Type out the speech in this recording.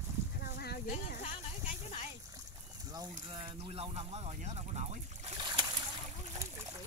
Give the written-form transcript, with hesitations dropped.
Đâu hao dữ hả? Sao nè cái cây chỗ này? Lâu nuôi lâu năm quá rồi nhớ đâu có nổi.